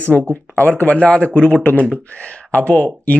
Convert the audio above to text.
നോക്കൂ, അവർക്ക് വല്ലാതെ കുരുപൊട്ടുന്നുണ്ട്. അപ്പോൾ.